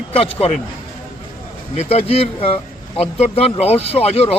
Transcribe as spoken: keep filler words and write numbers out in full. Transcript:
কাজ করেন। নেতাজির অন্তর্ধান রহস্য আজও।